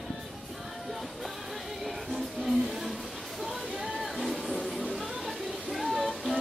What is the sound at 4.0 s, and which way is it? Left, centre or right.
Music, centre.